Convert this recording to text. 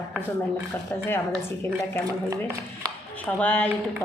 কিছু মেহনত করতেছে। আমাদের চিকেনটা কেমন হইবে সবাই একটু।